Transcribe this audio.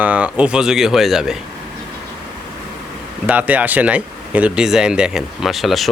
উপযোগী হয়ে যাবে। দাঁতে আসে নাই, কিন্তু ডিজাইন দেখেন মাশাআল্লাহ।